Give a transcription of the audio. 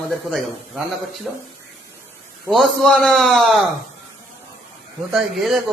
আমাদের কোথায় গেল? রান্না করছিল। ও সুয়ানা, কোথায় গেলে?